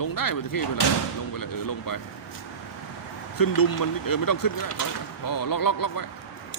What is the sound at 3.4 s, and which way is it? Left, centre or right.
Speech, left.